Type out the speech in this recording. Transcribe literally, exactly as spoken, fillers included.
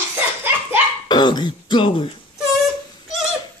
Ugly doggy.